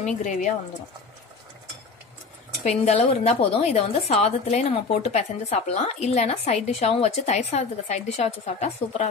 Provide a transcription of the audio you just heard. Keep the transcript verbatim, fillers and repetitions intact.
Semi கிரேவியாக வந்துடும். இப்போ இந்த அளவு இருந்தால் போதும். இதை வந்து சாதத்துலேயே நம்ம போட்டு பிசைஞ்சு சாப்பிடலாம். இல்லைன்னா சைட் டிஷ்ஷாகவும் வச்சு தயிர் சாதத்துக்கு சைட் டிஷ்ஷாக வச்சு சாப்பிட்டா சூப்பராக.